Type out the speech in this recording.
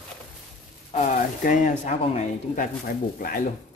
Cái 6 con này chúng ta cũng phải buộc lại luôn.